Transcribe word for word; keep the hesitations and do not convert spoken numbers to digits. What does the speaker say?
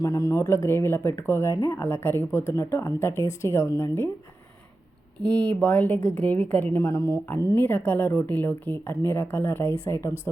మనం నోట్లో గ్రేవీ ఇలా పెట్టుకోగానే అలా కరిగిపోతున్నట్టు అంత టేస్టీగా ఉందండి. ఈ boiled egg gravy కర్రీని మనము అన్ని రకాల రోటీలోకి, అన్ని రకాల రైస్ ఐటమ్స్తో.